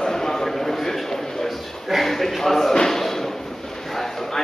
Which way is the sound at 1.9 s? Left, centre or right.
Centre.